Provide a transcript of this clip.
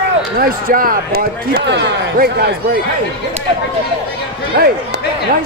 Nice job, bud. Keep it. Break, guys, break. Hey, nice.